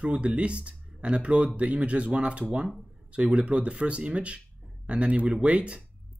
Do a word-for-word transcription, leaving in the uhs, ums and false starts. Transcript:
Through the list and upload the images one after one. So it will upload the first image and then it will wait.